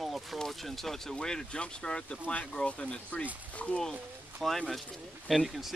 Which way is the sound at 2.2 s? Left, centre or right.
Left.